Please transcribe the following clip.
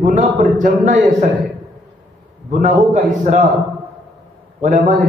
गुनाह पर जमना ही असल है। गुनाहों का इसरार उलमा ने।